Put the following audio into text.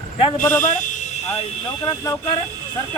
त्याचबरोबर लवकरात लवकर सरकार.